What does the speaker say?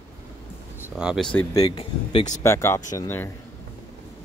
So obviously big, big spec option there.